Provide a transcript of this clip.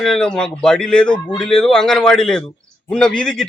మాకు బడి లేదు, గుడి లేదు, అంగన్వాడీ లేదు. ఉన్న వీధికి.